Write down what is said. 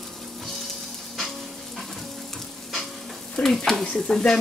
Three pieces, and then